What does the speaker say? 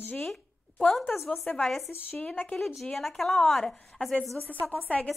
Quantas você vai assistir naquele dia, naquela hora. Às vezes você só consegue